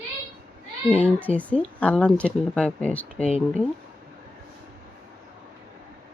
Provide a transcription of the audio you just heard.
వేయించేసి అల్లం చిన్నులపాయ పేస్ట్ వేయండి.